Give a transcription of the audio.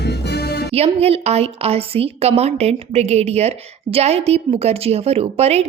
MLIRC commandant brigadier Jayadeep Mukherjee ಅವರು parade.